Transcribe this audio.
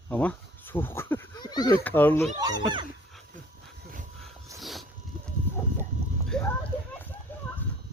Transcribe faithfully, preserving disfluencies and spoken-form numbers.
Ama soğuk ve karlı.